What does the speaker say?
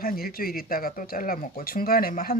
한 일주일 있다가 또 잘라 먹고 중간에만 한.